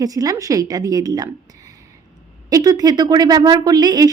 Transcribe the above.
রেখেছিলাম সেইটা দিয়ে দিলাম। একটু থেতো করে ব্যবহার করলে এর